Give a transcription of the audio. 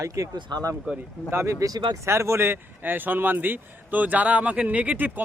ভাইকে একটু সালাম করি। তা আমি বেশিরভাগ স্যার বলে সম্মান দিই। তো যারা আমাকে নেগেটিভ।